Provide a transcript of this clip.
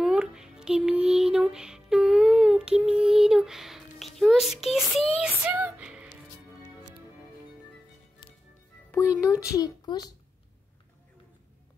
Qué miedo. No, qué miedo. Dios, ¿qué es eso? Bueno, chicos.